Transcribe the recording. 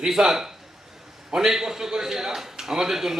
রিফাত অনেক কষ্ট করেছে এরা আমাদের জন্য।